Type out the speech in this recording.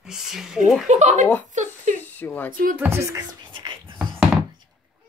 О, силач. Тут же с косметикой.